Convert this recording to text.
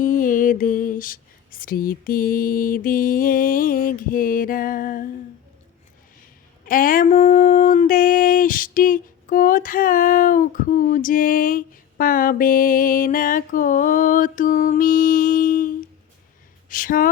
এ দেশ স্মৃতি দিয়ে ঘেরা। এমন দেশটি কোথাও খুঁজে পাবে না কো তুমি।